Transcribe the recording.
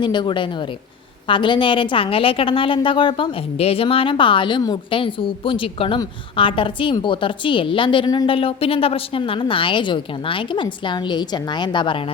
നിന്റെ കൂടെ എന്ന് പറയും. പകല് നേരം ചങ്ങലേ കിടന്നാൽ എന്താ കുഴപ്പം? എന്റെ യജമാനൻ പാലും മുട്ടയും സൂപ്പും ചിക്കനും ആട്ടിറച്ചിയും പോത്തിറച്ചിയും എല്ലാം തരുന്നുണ്ടല്ലോ, പിന്നെന്താ പ്രശ്നം എന്നാണ് നായ ചോദിക്കണം. നായക്ക് മനസ്സിലാവണില്ലേ ഈ ചെന്നായ എന്താ പറയണത്.